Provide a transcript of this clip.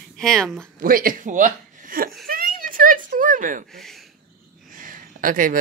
Him. Wait, what? I didn't even transform him. Okay, but.